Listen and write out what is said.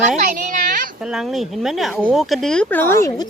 ใส่ในน้ กำลังนี่เห็นไหมเนี่ยโอ้กระดึบเลยโอ้